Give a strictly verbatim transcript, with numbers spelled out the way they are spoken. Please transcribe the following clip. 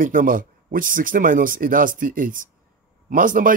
Number, which is sixteen minus eight, that's still eight. Mass number.